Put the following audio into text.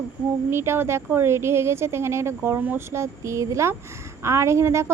ঘুগনিটাও দেখো রেডি হয়ে গেছে। তো এখানে একটা গরম মশলা দিয়ে দিলাম। আর এখানে দেখো।